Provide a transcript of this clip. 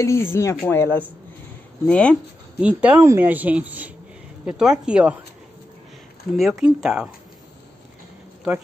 Felizinha com elas, né? Então, minha gente, eu tô aqui, ó, no meu quintal. Tô aqui.